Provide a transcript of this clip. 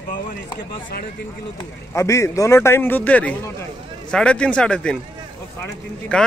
52, इसके बाद 3.5 किलो दूध है। अभी दोनों टाइम दूध दे रही? 3.5 3.5। और 3.5। कहाँ?